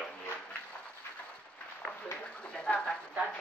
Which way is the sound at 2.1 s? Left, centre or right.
Left.